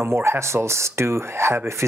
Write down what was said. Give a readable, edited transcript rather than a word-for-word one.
more hassles to have a